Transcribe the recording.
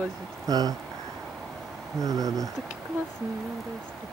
Да. Да. Такі класні, мне нравится.